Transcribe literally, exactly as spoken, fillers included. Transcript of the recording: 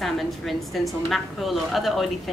Salmon, for instance, or mackerel or other oily fish.